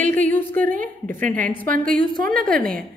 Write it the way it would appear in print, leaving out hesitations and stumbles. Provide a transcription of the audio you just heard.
का यूज कर रहे हैं, different hand span का यूज थोड़ा ना कर रहे हैं।